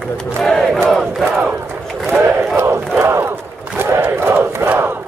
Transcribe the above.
Grzegorz Braun! Grzegorz Braun! Grzegorz Braun!